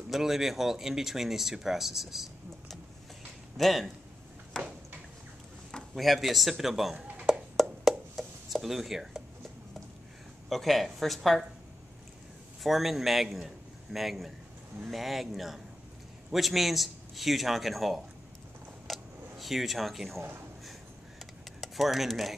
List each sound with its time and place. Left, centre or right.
0.1 s speech: centre
4.6 s a sound: centre
5.9 s speech: centre
7.2 s a sound: centre
10.5 s speech: centre
12.6 s speech: centre
18.9 s a sound: centre
20.2 s speech: right
21.5 s speech: centre